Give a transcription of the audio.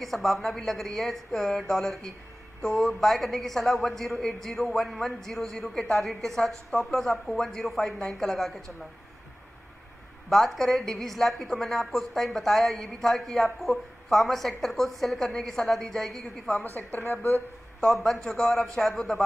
की संभावना भी लग रही है डॉलर की। तो बाय करने की सलाह 1080 1100 के टारगेट के साथ, स्टॉप लॉस आपको 1059 का लगा के चलना है। बात करें डिवीज लैब की, तो मैंने आपको उस टाइम बताया ये भी था कि आपको फार्मा सेक्टर को सेल करने की सलाह दी जाएगी, क्योंकि फार्मा सेक्टर में अब टॉप बन चुका है और अब शायद वो दबा।